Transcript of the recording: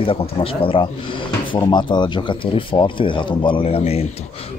Contro una squadra formata da giocatori forti ed è stato un buon allenamento.